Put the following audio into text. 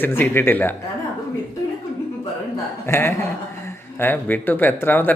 കിട്ടിയിട്ടില്ല. ബിട്ടു ഇപ്പൊ എത്രാമത്തെ?